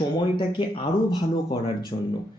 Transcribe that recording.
সময়টাকে আরও ভালো করার জন্য।